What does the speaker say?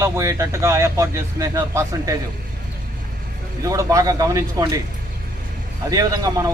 పోయేటట్టుగా ఏర్పాటు చేసుకునే పర్సంటేజ్ ఇది కూడా బాగా గమనించుకోండి. అదేవిధంగా మన